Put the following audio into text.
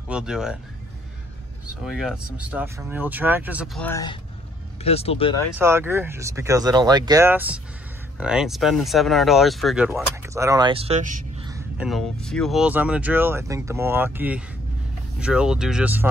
We'll do it. So we got some stuff from the old Tractor Supply. Pistol bit ice auger, just because I don't like gas. And I ain't spending $700 for a good one, because I don't ice fish. And the few holes I'm gonna drill, I think the Milwaukee drill will do just fine.